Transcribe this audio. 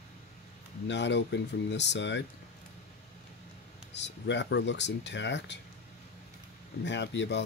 Not open from this side. Wrapper looks intact. I'm happy about